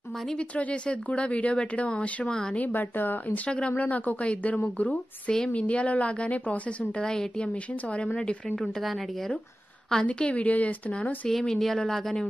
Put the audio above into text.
Money withdraw చేసేది కూడా video పెట్టడం అవసరమా అని. బట్ ఇన్స్టాగ్రామ్లో నాకు ఒక ఇద్దరు ముగ్గురు సేమ్ ఇండియాలో లాగానే ప్రాసెస్ ఉంటుందా ATM machines are ఏమైనా డిఫరెంట్ ఉంటుందా అని అడిగారు. అందుకే వీడియో చేస్తున్నాను. సేమ్ ఇండియాలో లాగానే.